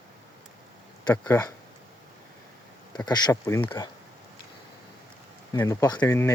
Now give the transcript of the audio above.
Така шапинка. Не, ну пахне він не.